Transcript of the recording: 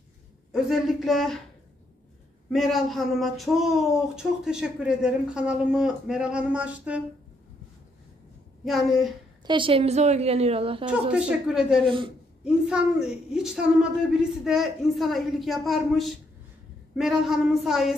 Özellikle Meral Hanım'a çok çok teşekkür ederim. Kanalımı Meral Hanım açtı. Yani her şeyimize o ilgileniyor, Allah razı olsun. Çok teşekkür ederim. İnsan hiç tanımadığı birisi de insana iyilik yaparmış. Meral Hanım'ın sayesinde.